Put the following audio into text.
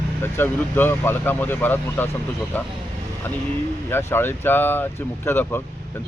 त्याच्या विरुद्ध पालकांमध्ये बराच मोठा असंतोष होता आणि ह्या शाळेच्या चे मुख्याध्यापक त्यांचं.